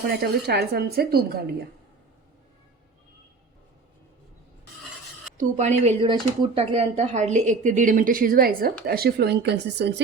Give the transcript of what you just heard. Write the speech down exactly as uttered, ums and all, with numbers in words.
आपण याच्यामध्ये चार चमचे तूप घालूया. तूप आणि वेलदोड्याची पूड टाकल्यानंतर हार्डली एक ते दीड मिनिटं शिजवायचं. अशी फ्लोईंग कन्सिस्टन्सी.